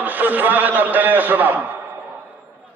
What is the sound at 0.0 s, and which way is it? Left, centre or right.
A man's voice, right.